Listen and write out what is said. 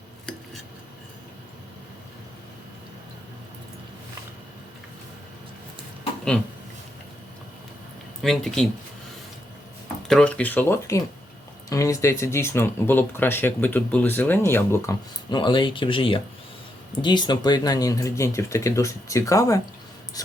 Він такий трошки солодкий. Мені здається, дійсно було б краще, якби тут були зелені яблука, ну, але які вже є. Дійсно, поєднання інгредієнтів таке досить цікаве.